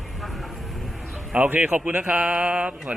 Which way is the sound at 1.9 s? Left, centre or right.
Right.